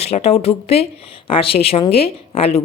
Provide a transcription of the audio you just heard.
মশলাটাও ঢুকবে আর সেই সঙ্গে আলু।